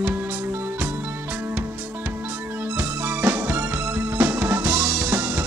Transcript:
(no speech)